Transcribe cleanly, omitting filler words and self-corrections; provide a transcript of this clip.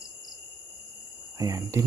Ayan.